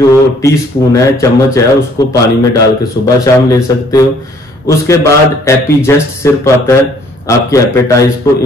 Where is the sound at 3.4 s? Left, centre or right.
Centre.